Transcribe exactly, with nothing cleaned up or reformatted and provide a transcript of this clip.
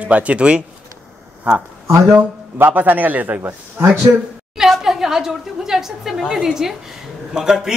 बातचीत हुई। हाँ आ जाओ, वापस आने का लेता हूँ एक बार। एक्शन। मैं आपके आगे हाथ जोड़ती हूँ, मुझे अक्षत से मिलने दीजिए। मगर प्लीज।